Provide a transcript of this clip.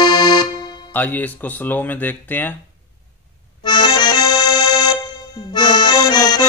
आइए इसको स्लो में देखते हैं।